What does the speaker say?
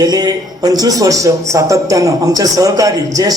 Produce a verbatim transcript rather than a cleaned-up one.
गेले पंचवीस वर्ष सातत्यानं आमचे सहकारी ज्येष्ठ.